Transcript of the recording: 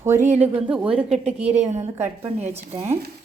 பொரியலுக்கு வந்து ஒரு கட்டு கீரையை வந்து கட் பண்ணி வச்சுட்டேன்.